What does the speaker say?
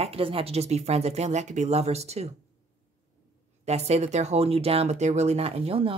That doesn't have to just be friends and family. That could be lovers too. That say that they're holding you down, but they're really not. And you'll know.